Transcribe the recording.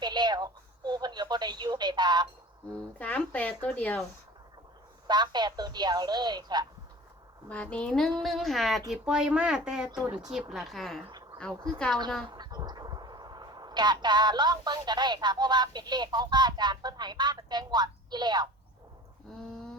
ไปแล้วปู่เพิ่นก็บ่ได้อยู่ให้ถาม 38ตัวเดียว 38ตัวเดียวเลยค่ะ บาทนี้115ที่ปล่อยมาแต่ต้นคลิปล่ะค่ะ เอาคือเก่าเนาะ กะลองเบิ่งก็ได้ค่ะ เพราะว่าเป็นเลขของพระอาจารย์เพิ่นให้มาตั้งแต่งวดที่แล้ว อื